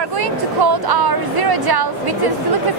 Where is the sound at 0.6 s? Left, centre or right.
Right.